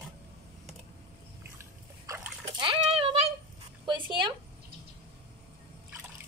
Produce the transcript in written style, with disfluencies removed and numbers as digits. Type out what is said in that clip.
អេមកវិញគួយស្ងៀម។